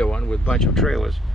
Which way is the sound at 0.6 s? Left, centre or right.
Centre.